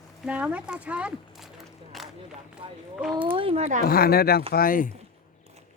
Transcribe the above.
หนาวไหมตาชาน โอ้ยมาดัง หาแนวดังไฟ